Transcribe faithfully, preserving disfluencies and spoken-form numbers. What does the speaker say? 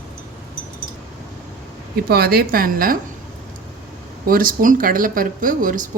இப்போ அதே பேனில் ஒரு ஸ்பூன் கடலைப்பருப்பு, ஒரு ஸ்பூன்.